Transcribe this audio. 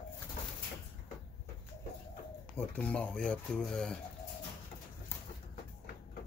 Ua tus maum yog tus.